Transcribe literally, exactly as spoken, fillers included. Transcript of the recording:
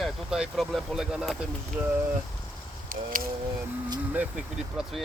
Tutaj problem polega na tym, że e, my w tej chwili pracujemy.